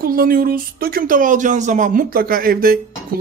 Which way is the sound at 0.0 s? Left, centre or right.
Right.